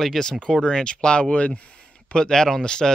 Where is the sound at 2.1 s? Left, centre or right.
Centre.